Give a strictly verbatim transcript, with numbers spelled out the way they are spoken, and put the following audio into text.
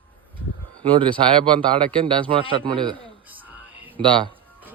ನೋಡ್ರಿ, ಸಾಹೇಬ ಅಂತ ಆಡಕ್ಕೆ ಡ್ಯಾನ್ಸ್ ಮಾಡಕ್ ಸ್ಟಾರ್ಟ್ ಮಾಡಿದ ದಾ.